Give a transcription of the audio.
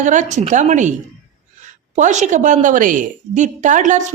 ನಗರ, ಚಿಂತಾಮಣಿ. ಪೋಷಕ ಬಾಂಧವರೇ, the toddlers.